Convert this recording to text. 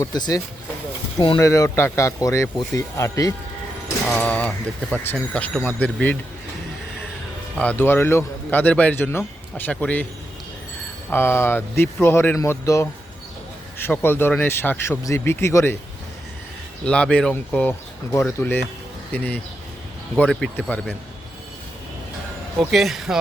করতেছে 15 টাকা করে প্রতি আটি। দেখতে পাচ্ছেন কাস্টমারদের ভিড়। দোয়া রইল কাদের ভাইয়ের জন্য। আশা করি দ্বীপ্রহরের মধ্যে সকল ধরনের শাকসবজি বিক্রি করে লাভের অঙ্ক গড়ে তুলে তিনি গড়ে ফিরতে পারবেন। ওকে।